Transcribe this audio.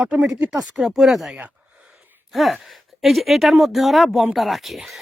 Automatically touch করে পড়ে যায়। হ্যাঁ, এই যে এটার মধ্যে ওরা বমটা রাখে।